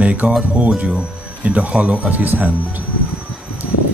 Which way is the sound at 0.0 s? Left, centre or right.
Right.